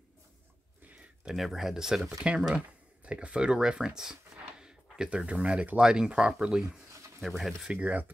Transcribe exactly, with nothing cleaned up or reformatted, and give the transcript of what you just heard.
They never had to set up a camera, take a photo reference, get their dramatic lighting properly, never had to figure out the